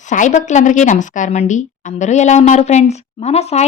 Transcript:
సాయి భక్తులందరికీ నమస్కారం అండి. అందరూ ఎలా ఉన్నారు ఫ్రెండ్స్? మన సాయి